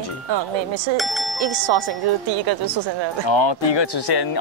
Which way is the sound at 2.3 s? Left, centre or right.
Right.